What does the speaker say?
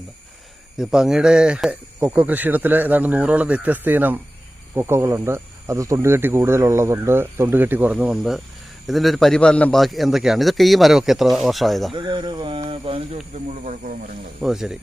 ഇതിപ്പോൾ അങ്ങയുടെ കൊക്കോ കൃഷിയിടത്തിൽ ഏതാണ്ട് 100ഓളം വ്യത്യസ്ത ഇനം കൊക്കോകളുണ്ട്. അത് തൊണ്ടുകെട്ടി കൂടുതലുള്ളതുണ്ട്, തൊണ്ടുകെട്ടി കുറഞ്ഞതുണ്ട്. ഇതിന്റെ ഒരു പരിപാലനം ബാക്കി എന്തൊക്കെയാണ്? ഇതൊക്കെ ഈ മരമൊക്കെ എത്ര വർഷമായതാ? ഇതൊക്കെ ഒരു 15 വർഷത്തിന് മുകളിൽ പഴക്കമുള്ള മരങ്ങളാണ്. ഓ ശരി.